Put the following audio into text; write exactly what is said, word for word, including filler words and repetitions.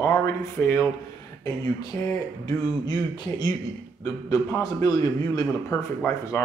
Already failed, and you can't do, you can't, you, the, the possibility of you living a perfect life is